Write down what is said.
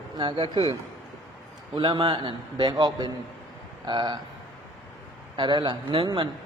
นะก็คือ อุลามะนั้นแบ่งออกเป็น อะไรล่ะหนึ่งมัน